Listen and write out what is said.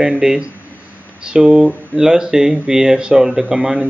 10 days. So last day we have solved the command.